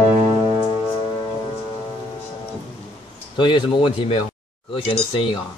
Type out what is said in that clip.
同学有什么问题没有？和弦的声音啊。